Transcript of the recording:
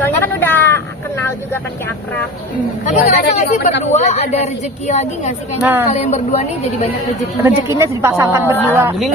Soalnya kan udah kenal juga kan, kayak akrab. Tapi ngerasa nggak sih berdua ada rezeki lagi nggak sih? Kayaknya kalian berdua nih jadi banyak rezekinya. Rezekinya dipasangkan berdua.